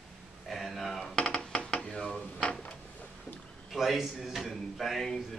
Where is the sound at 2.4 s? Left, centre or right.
Left.